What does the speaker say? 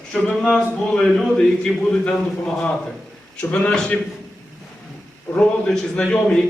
Щоб в нас були люди, які будуть нам допомагати, щоб наші родичі, знайомі,